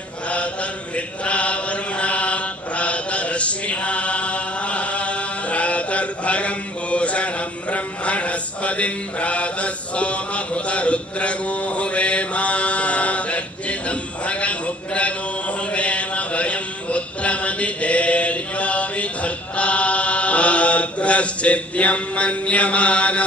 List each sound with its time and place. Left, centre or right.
0.3 s mantra: left